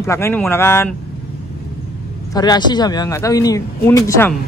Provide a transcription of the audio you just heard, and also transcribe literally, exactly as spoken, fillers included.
Belakang ini menggunakan variasi Sam ya, nggak tahu ini unik Sam.